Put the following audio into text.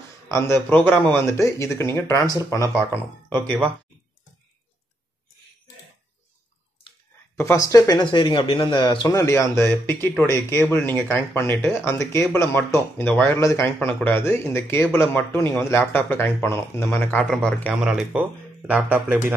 அந்த ப்ரோக்ராமை வந்துட்டு இதுக்கு நீங்கள் ட்ரான்ஸ்ஃபர் பண்ண பார்க்கணும். ஓகேவா? இப்போ ஃபஸ்ட் ஸ்டெப் என்ன செய்கிறீங்க அப்படின்னா, அந்த சொன்ன இல்லையா, அந்த பிக்கிட்டோடைய கேபிள் நீங்கள் கனெக்ட் பண்ணிவிட்டு அந்த கேபிளை மட்டும் இந்த ஒயரில் அது கனெக்ட் பண்ணக்கூடாது. இந்த கேபிளை மட்டும் நீங்கள் வந்து லேப்டாப்பில் கனெக்ட் பண்ணணும். இந்த மாதிரி நான் காட்டுறேன் பாரு கேமராவில். இப்போது லேப்டாப்பில் எப்படி